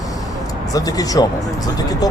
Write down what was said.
Завдяки чому? Завдяки тому,